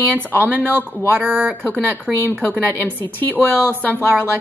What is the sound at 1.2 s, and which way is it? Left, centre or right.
Speech, right.